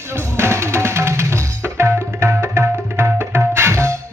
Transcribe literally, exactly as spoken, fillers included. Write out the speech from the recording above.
(no speech)